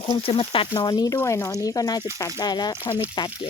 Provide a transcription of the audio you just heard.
คงจะมาตัดหนอนนี้ด้วยหนอนนี้ก็น่าจะตัดได้แล้ว ถ้าไม่ตัดเดี๋ยว